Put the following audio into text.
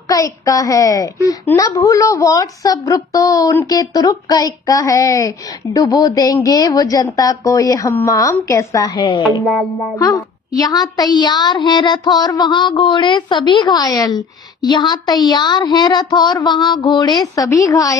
का इक्का है। न भूलो व्हाट्सएप ग्रुप तो उनके तुरुप का इक्का है। डुबो देंगे वो जनता को, ये हम्माम कैसा है। हाँ, यहाँ तैयार हैं रथ और वहाँ घोड़े सभी घायल। यहाँ तैयार हैं रथ और वहाँ घोड़े सभी घायल।